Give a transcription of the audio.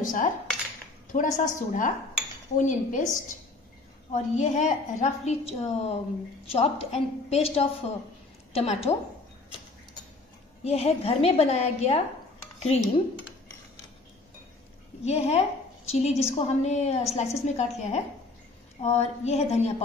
अनुसार थोड़ा सा soda, onion paste और ये है रफली chopped and paste of tomato. ये है घर में बनाया गया क्रीम। ये है चिली जिसको हमने स्लाइसेस में काट लिया है और ये है धनिया।